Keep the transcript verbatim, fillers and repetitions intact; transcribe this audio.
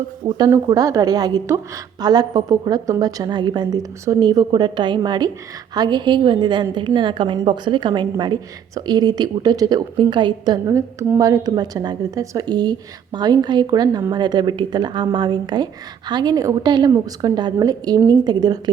ಊಟನೂ ಕೂಡ ರೆಡಿ ಆಗಿತ್ತು. ಪಾಲಕ್ ಪಪ್ಪು ಕೂಡ ತುಂಬ ಚೆನ್ನಾಗಿ ಬಂದಿತ್ತು. ಸೊ ನೀವು ಕೂಡ ಟ್ರೈ ಮಾಡಿ, ಹಾಗೆ ಹೇಗೆ ಬಂದಿದೆ ಅಂತ ಹೇಳಿ ನನ್ನ ಕಮೆಂಟ್ ಬಾಕ್ಸಲ್ಲಿ ಕಮೆಂಟ್ ಮಾಡಿ. ಸೊ ಈ ರೀತಿ ಊಟದ ಜೊತೆ ಉಪ್ಪಿನಕಾಯಿ ಇತ್ತು ಅಂದರೆ ತುಂಬಾ ತುಂಬ ಚೆನ್ನಾಗಿರುತ್ತೆ. ಸೊ ಈ ಮಾವಿನಕಾಯಿ ಕೂಡ ನಮ್ಮ ಮನೆ ಹತ್ರ ಬಿಟ್ಟಿತ್ತಲ್ಲ ಆ ಮಾವಿನಕಾಯಿ. ಹಾಗೆಯೇ ಊಟ ಎಲ್ಲ ಮುಗಿಸ್ಕೊಂಡಾದಮೇಲೆ ಈವ್ನಿಂಗ್ ತೆಗೆದಿರೋ ಕ್ಲಿಪ್.